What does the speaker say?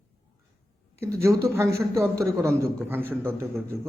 কিন্তু যেহেতু ফাংশনটি অন্তরীকরণযোগ্য, ফাংশনটি অন্তরীকরণযোগ্য।